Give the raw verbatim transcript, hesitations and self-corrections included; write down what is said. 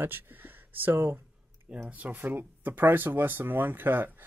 So Yeah, so for the price of less than one cut,